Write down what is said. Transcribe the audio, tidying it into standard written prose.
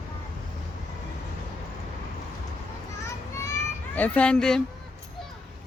Efendim.